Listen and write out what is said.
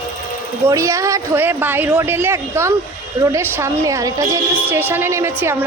গড়িয়াহাট হয়ে by road এলে একদম রোডের সামনে। আর এটা যেহেতু স্টেশনে নেমেছি আমরা।